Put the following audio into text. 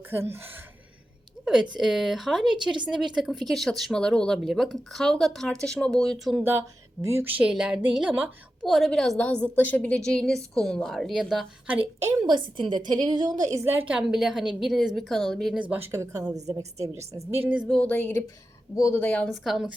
Bakın. Evet, hane içerisinde bir takım fikir çatışmaları olabilir. Bakın kavga tartışma boyutunda büyük şeyler değil ama bu ara biraz daha zıtlaşabileceğiniz konular ya da hani en basitinde televizyonda izlerken bile hani biriniz bir kanalı, biriniz başka bir kanalı izlemek isteyebilirsiniz. Biriniz bir odaya girip bu odada yalnız kalmak